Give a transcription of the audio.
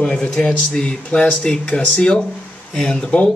I've attached the plastic seal and the bolt.